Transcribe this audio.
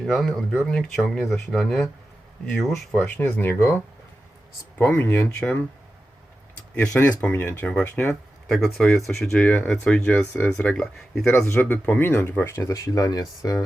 Zasilany odbiornik ciągnie zasilanie już właśnie z niego z pominięciem, jeszcze nie z pominięciem właśnie tego, co jest, co się dzieje, co idzie z regla. I teraz, żeby pominąć właśnie zasilanie z